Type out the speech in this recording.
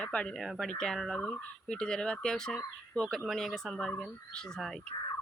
പഠിക്കാനുള്ളതും വീട്ടു ചിലവ്, അത്യാവശ്യം പോക്കറ്റ് മണിയൊക്കെ സമ്പാദിക്കാൻ കൃഷി സഹായിക്കും.